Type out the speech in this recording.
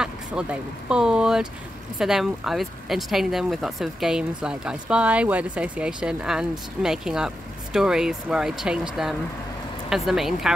Or they were bored. So then I was entertaining them with lots of games like I Spy, word association, and making up stories where I changed them as the main character.